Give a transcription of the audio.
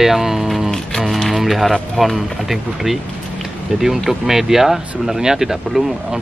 Yang memelihara pohon anting putri. Jadi untuk media sebenarnya tidak perlu.